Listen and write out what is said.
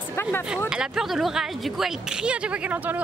C'est pas de ma faute. Elle a peur de l'orage, du coup elle crie à chaque fois qu'elle entend l'orage.